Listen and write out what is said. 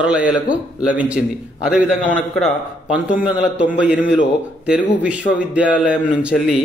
స్వరలయలకు లభించింది. అదేవిధంగా మనకు ఇక్కడ 1998లో తెలుగు విశ్వవిద్యాలయం నుంచి వెళ్ళి